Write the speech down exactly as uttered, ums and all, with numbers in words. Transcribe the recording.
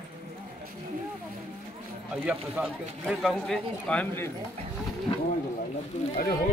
अय्या प्रसाद के लेता हूँ, ले कायम ले ले। अरे हो।